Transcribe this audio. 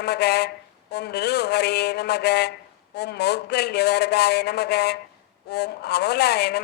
நமக. ஓம் நிருஹரே நமக. ஓம் மௌத்கல்யவரதாய நமக. ஓம் அமலாய.